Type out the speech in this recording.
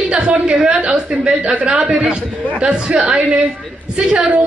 Davon gehört aus dem Weltagrarbericht, dass für eine Sicherung